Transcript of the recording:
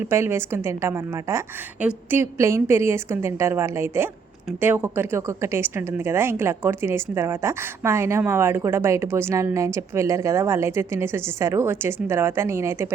ఉల్లిపాయలు వేసుకుని తింటామన్నమాట. ఉత్తి ప్లెయిన్ పెరుగు వేసుకుని తింటారు వాళ్ళైతే. అంతే, ఒక్కొక్కరికి ఒక్కొక్క టేస్ట్ ఉంటుంది కదా. ఇంక లక్కోటి తినేసిన తర్వాత మా ఆయన మా వాడు కూడా బయట భోజనాలు ఉన్నాయని చెప్పి వెళ్ళారు కదా, వాళ్ళైతే తినేసి వచ్చేసారు. వచ్చేసిన తర్వాత నేనైతే.